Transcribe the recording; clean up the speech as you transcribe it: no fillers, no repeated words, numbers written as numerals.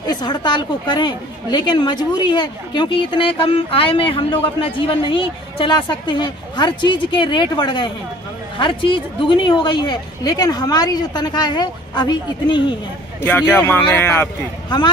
इस हड़ताल को करें, लेकिन मजबूरी है क्योंकि इतने कम आय में हम लोग अपना जीवन नहीं चला सकते हैं। हर चीज के रेट बढ़ गए हैं, हर चीज दुगनी हो गई है, लेकिन हमारी जो तनख्वाह है अभी इतनी ही है। क्या क्या मांगे हैं आपकी?